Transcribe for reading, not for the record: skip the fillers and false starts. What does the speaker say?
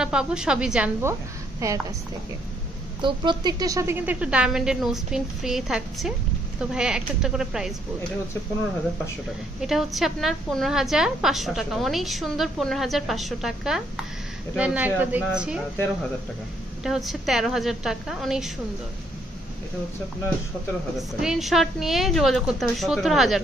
পাবো সবই জানবো ভাইয়ার কাছ থেকে। তো প্রত্যেকটার সাথে কিন্তু একটা ডায়মন্ডের nose pin free থাকছে। তো ভাইয়া একটা একটা করে প্রাইস বলবো। এটা হচ্ছে 15,500 টাকা। এটা হচ্ছে আপনার 15,500 টাকা, অনেক সুন্দর 15,500 টাকা। দেন একটা দেখছি 13,000 টাকা। এটা হচ্ছে 13,000 টাকা, অনেক সুন্দর। এটা হচ্ছে আপনার 17,000 টাকা। স্ক্রিনশট নিয়ে যোগাযোগ করতে হবে। 17,000।